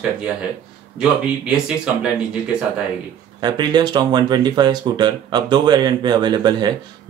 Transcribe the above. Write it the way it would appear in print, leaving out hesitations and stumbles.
कर दिया है, जो अभी BS6 compliant engine के साथ आएगी। Aprilia storm 125 scooter अब दो वेरिएंट में अवेलेबल है।